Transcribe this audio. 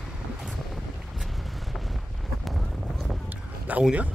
나오냐?